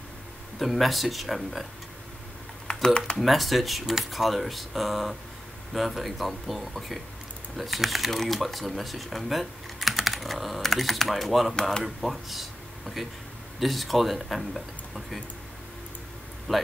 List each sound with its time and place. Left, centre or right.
0.6 s speech: centre
2.7 s typing: centre
3.2 s speech: centre